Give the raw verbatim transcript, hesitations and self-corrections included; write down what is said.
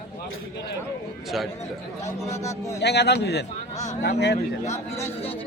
চারটা। দাম দিয়েছেন, দাম।